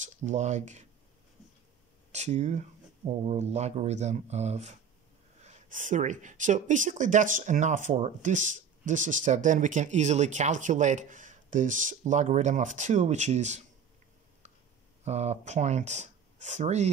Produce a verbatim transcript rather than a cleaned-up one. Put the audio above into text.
Log two over logarithm of three. So basically that's enough for this, this step. Then we can easily calculate this logarithm of two, which is uh, zero point three.